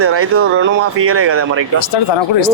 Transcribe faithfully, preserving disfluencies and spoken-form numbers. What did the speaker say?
రైతు రుణమాఫీ ఇయ్యలే కదా మరి ఇంకా. ఇస్తాడు, తన కూడా.